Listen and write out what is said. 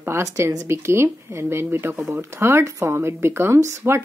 Past tense became, and when we talk about third form, it becomes what?